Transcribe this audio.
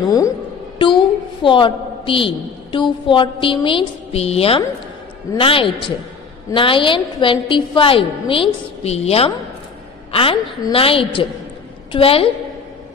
Noon 2:40. 2:40 means PM. Night 9:25 means PM and night 12.